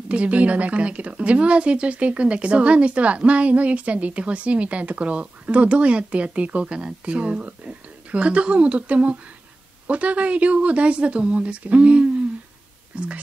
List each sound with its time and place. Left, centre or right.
0.1 s a woman's voice: right